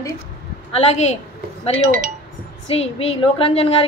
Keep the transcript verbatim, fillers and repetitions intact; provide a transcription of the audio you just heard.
అలాగే మరియు శ్రీ వి లోకరంజన్ గారి.